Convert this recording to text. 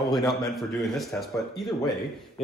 Probably not meant for doing this test, but either way,